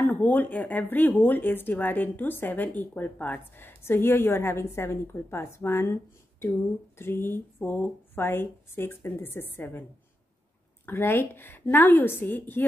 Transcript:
Whole, every whole is divided into 7 equal parts. So here you are having 7 equal parts. 1, 2, 3, 4, 5, 6, and this is 7. Right? Now you see here.